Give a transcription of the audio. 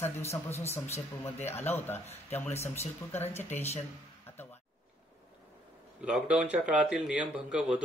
7 दिवसांपासून समशेरपूरमध्ये आला होता, त्यामुळे समशेरपूरकरांचे टेन्शन आता लॉकडाऊनच्या काळातील नियमभंग.